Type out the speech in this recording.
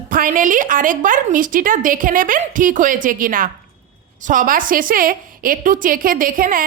Finally আরেকবার মিষ্টিটা দেখে নেবেন ঠিক হয়েছে কিনা। সবার শেষে একটু চেখে দেখে নেন।